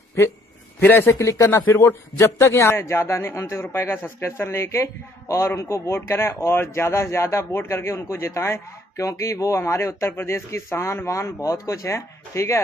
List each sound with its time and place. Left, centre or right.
0.8 s speech: left
1.1 s speech: left
1.9 s speech: left